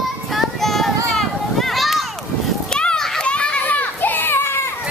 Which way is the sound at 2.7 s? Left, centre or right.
Centre.